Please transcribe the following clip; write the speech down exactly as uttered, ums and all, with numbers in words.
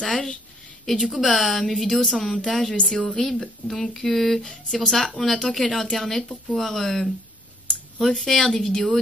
Et du coup, bah, mes vidéos sans montage, c'est horrible. Donc euh, c'est pour ça, on attend qu'elle ait internet pour pouvoir euh, refaire des vidéos.